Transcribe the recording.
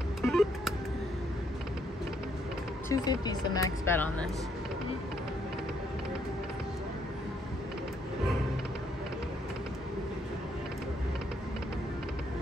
250 is the max bet on this.